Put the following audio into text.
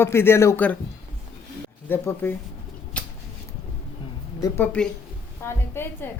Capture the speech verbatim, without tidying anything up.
पप्पी द्या लवकर, दे पप्पी, दे पप्पी. पाणी प्यायचंय.